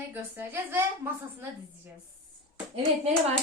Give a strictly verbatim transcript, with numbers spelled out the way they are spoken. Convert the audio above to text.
Göstereceğiz ve masasına dizeceğiz. Evet, merhaba.